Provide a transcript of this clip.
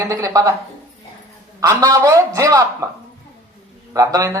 ఎందుకులే పద అన్నావో జీవాత్మ. ఇప్పుడు అర్థమైందా?